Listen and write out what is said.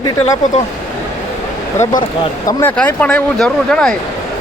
Detail આપો તો બરાબર. તમને કાંઈ પણ એવું જરૂર જણાય.